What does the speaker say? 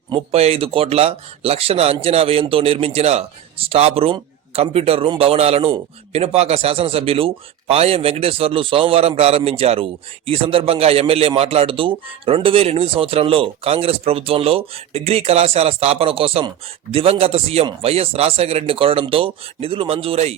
35 కోట్ల లక్షల అంచనా వ్యయంతో నిర్మించిన staff room, computer room భవనాలను పినపాక శాసనసభ్యులు పాయం వెంకటేశ్వర్లు సోమవారం ప్రారంభించారు. ఈ సందర్భంగా ఎమ్మెల్యే మాట్లాడుతూ 2008 సంవత్సరంలో కాంగ్రెస్ ప్రభుత్వంలో డిగ్రీ కళాశాల స్థాపన కోసం దివంగత సీఎం వైఎస్ రాజశేఖర రెడ్డిని కోరడంతో నిధులు మంజూరై.